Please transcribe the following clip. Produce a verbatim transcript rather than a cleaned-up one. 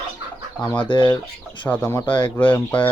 আমাদের সাদামাটা agro empire.